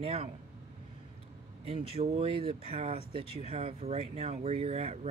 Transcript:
Now. Enjoy the path that you have right now, where you're at.